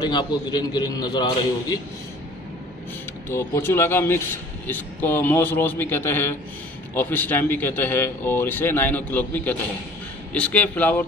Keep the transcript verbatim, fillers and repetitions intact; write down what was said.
आपको green green नज़र आ रही होगी। तो पोर्चुलाका मिक्स, इसको मॉस रोज़ भी कहते हैं, ऑफिस टाइम भी कहते हैं और इसे नाइन ओ क्लॉक भी कहते हैं। इसके फ्लावर।